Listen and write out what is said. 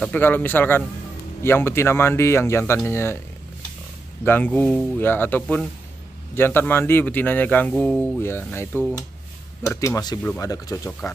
Tapi kalau misalkan yang betina mandi, yang jantannya ganggu ya, ataupun jantan mandi betinanya ganggu ya, nah itu berarti masih belum ada kecocokan.